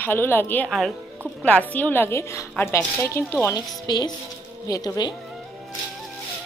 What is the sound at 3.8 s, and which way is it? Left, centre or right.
Speech, left.